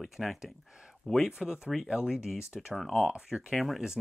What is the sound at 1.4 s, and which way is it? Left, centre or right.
Speech, right.